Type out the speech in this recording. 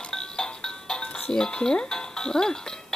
See up here? Look.